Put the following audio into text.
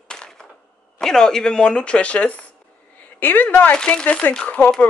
You know, even more nutritious. Even though I think this incorporates